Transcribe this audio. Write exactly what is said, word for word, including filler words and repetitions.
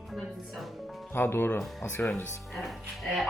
Bunlar bizi çalıyor. Ha doğru. Asker öncesi. Evet. Ee,